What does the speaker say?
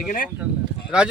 Raju.